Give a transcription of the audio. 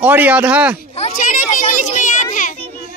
और याद है? इंग्लिश में याद है।